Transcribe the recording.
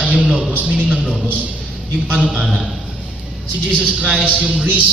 Yung logos, meaning ng logos, yung panukala. Si Jesus Christ, yung reason.